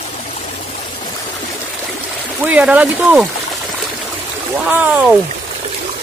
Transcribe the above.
Wih, ada lagi tuh. Wow.